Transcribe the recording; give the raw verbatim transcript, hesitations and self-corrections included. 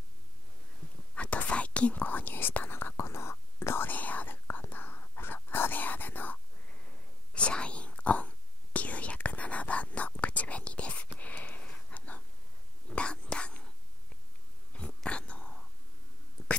あと最近購入したのがこのロレアルかな、そう、ロレアルのシャインオンきゅうひゃくななばんの口紅です。あのだんだんあの